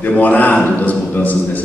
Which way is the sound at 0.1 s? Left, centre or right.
Left.